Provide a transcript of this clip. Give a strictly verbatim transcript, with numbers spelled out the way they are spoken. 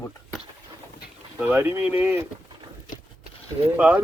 வரி மீன்.